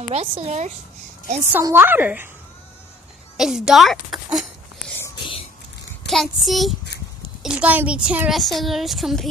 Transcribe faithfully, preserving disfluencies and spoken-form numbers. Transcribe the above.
Wrestlers in some water. It's dark. Can't see. It's going to be ten wrestlers competing.